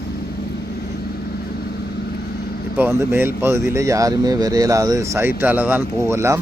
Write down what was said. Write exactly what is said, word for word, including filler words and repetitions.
இப்போ வந்து மேல் பகுதியில் யாருமே வரையலாது, சைட்டால் தான் போகலாம்.